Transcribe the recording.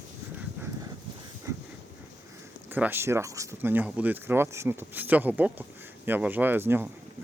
Кращий ракурс тут на нього буде відкриватися. Ну, тобто з цього боку, я вважаю, з нього.